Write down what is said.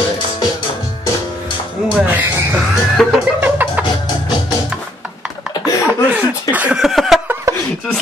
Just.